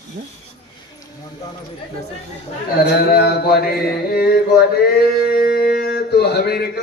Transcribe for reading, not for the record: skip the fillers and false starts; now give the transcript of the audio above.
અરે ગોડી ગોડી, તું અમેરિકા.